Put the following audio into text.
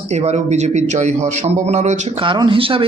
এবারেও বিজেপির জয়ী হওয়ার সম্ভাবনা রয়েছে। কারণ হিসাবে।